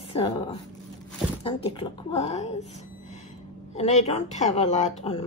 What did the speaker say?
So anti-clockwise, and I don't have a lot on